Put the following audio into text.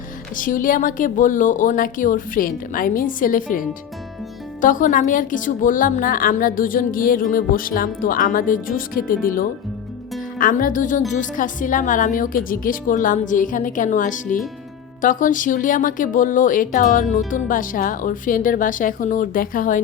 শিউলি আমাকে বলল ও নাকি ওর friend, I mean ছেলে ফ্রেন্ড। তখন আমি আর কিছু বললাম না। আমরা দুজন গিয়ে রুমে বসলাম। তো আমাদের জুস খেতে দিল। আমরা দুজন জুস খাচ্ছিলাম আর আমি ওকে জিজ্ঞেস করলাম যে এখানে কেন আসলি? তখন শিউলি আমাকে বলল এটা ওর নতুন বাসা, ওর ফ্রেন্ডের বাসা এখনও ওর দেখা হয়নি।